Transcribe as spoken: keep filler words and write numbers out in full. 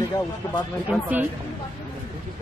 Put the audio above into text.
You can see.